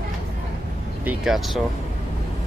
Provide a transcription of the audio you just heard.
Picasso.